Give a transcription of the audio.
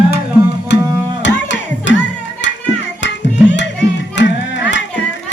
லாமா. சோறு வேணா தண்ணி வேணா. அட.